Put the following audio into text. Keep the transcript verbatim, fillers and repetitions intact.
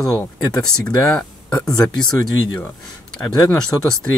Это всегда записывать видео. Обязательно что-то стрельнет.